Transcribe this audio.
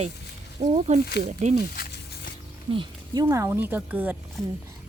โอ้ เพิ่นเกิดเด้นี่ นี่ อยู่เหง้านี่ก็เกิด อัน